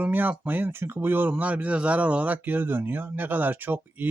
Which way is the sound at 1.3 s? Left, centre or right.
Right.